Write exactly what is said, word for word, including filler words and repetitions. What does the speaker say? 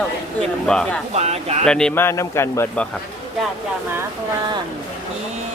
บ่ ครูบาอาจารย์ แล้วนี่มาน้ำกันเบิดบ่ครับ จ้าจ้ามาเพราะว่ามี